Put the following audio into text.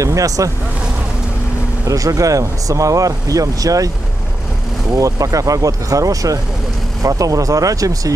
Мясо. Разжигаем самовар, пьем чай. Вот, пока погодка хорошая. Потом разворачиваемся.